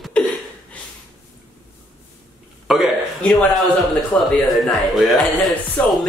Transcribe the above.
Okay. You know what? I was up in the club the other night. Oh, yeah? And there's so